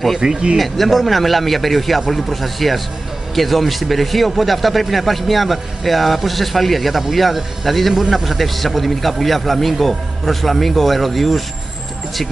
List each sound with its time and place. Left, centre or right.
0.2 s speech: right
0.6 s speech: centre